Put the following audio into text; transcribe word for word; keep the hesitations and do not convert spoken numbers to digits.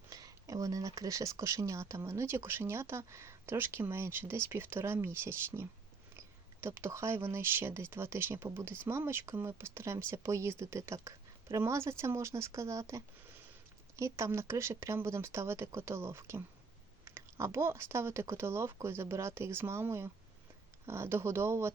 Вони на криші з кошенятами. Ну, ті кошенята трошки менші, десь півтора місячні. Тобто хай вони ще десь два тижні побудуть з мамочкою, ми постараємося поїздити так, примазатися, можна сказати. І там на криші прям будемо ставити котоловки. Або ставити котоловку і забирати їх з мамою, догодовувати.